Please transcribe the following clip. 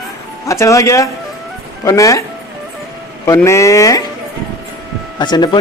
അച്ഛനെ നോക്കിയേ. പൊന്നെ പൊന്നേ, അച്ഛന്റെ.